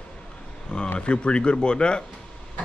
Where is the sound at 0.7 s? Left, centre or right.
Left.